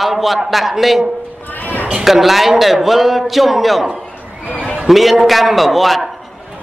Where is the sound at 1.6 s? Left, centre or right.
Left.